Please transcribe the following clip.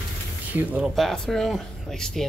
Cute little bathroom, nice stand.